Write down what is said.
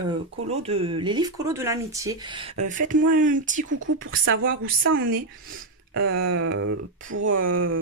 Les livres colos de l'amitié. Faites-moi un petit coucou pour savoir où ça en est. Pour